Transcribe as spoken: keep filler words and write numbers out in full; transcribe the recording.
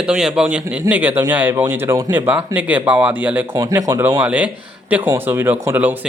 သုံးရဲ့ပေါင်းခြင်းနှစ်ကသုံးရဲ့ပေါင်းခြင်းကျွန်တော်နှစ်ပါနှစ်ကပါဝါဒီကလည်းခွန်နှစ်ခွန်တစ်လုံးကလည်းတစ်ခွန်ဆိုပြီးတော့ခွန်တစ်လုံး။